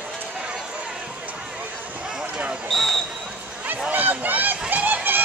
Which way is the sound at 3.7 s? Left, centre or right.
Right.